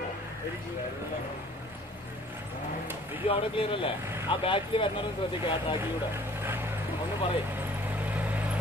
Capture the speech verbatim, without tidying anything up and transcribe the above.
ബിജു അവിടെ ക്ലിയർ അല്ലേ? ആ ബാക്കിൽ വരുന്നവരും ശ്രദ്ധിക്കുക, ആ ട്രാക്കിലൂടെ ഒന്ന് പറയും.